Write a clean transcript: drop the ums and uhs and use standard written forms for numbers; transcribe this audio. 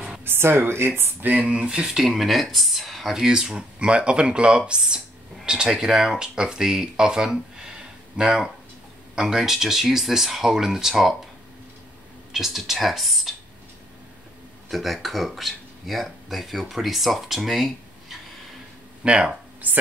So it's been 15 minutes. I've used my oven gloves to take it out of the oven. Now I'm going to just use this hole in the top just to test that they're cooked. Yeah, they feel pretty soft to me. Now,